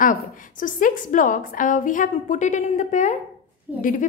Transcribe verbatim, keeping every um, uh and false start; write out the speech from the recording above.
Okay, so six blocks, uh, we have put it in, in the pair. Yes. Did we?